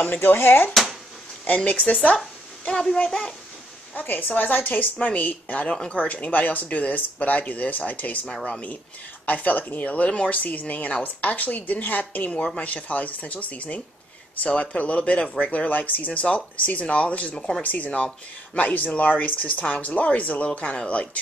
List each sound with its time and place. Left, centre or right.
0.2 s speech: left
1.4 s speech: left
2.7 s speech: centre
3.9 s speech: left
5.7 s speech: centre
5.9 s speech: left